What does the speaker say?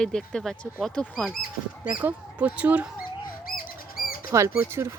দেখতে পাচ্ছ কত ফল, দেখো প্রচুর ফল, প্রচুর।